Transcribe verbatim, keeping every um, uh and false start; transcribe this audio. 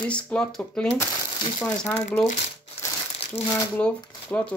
This cloth to clean. This one is hand glove, two hand glove, cloth to.